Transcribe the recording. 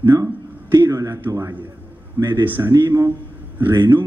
¿No? Tiro la toalla, me desanimo, renuncio.